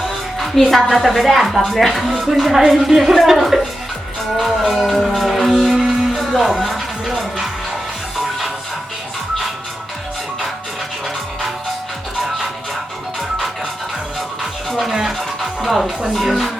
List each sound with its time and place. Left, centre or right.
0.3 s music: centre
0.7 s speech: centre
4.4 s music: centre
14.7 s music: centre
15.6 s speech: centre